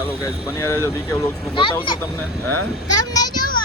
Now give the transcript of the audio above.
ચાલો ગાઈસ, બન્યા રહેજો બીકે વ્લોગ્સમાં, બતાવશું તમને. હે. તમને જો.